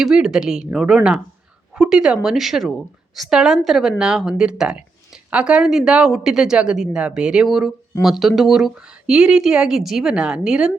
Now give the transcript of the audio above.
ಈ ವಿಡಿಯೋದಲ್ಲಿ ನೋಡೋಣ. ಹುಟ್ಟಿದ ಮನುಷ್ಯರು ಸ್ಥಳಾಂತರವನ್ನು ಹೊಂದಿರ್ತಾರೆ. ಆ ಕಾರಣದಿಂದ ಹುಟ್ಟಿದ ಜಾಗದಿಂದ ಬೇರೆ ಊರು, ಮತ್ತೊಂದು ಊರು, ಈ ರೀತಿಯಾಗಿ ಜೀವನ ನಿರಂತರ.